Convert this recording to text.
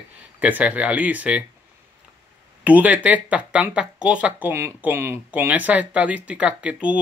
que se realice, tú detectas tantas cosas con esas estadísticas que tú